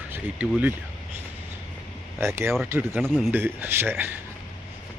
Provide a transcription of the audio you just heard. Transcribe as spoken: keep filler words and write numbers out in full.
Light പോലും ഇല്ല. Camera എടുക്കണമെന്നുണ്ട്, പക്ഷേ.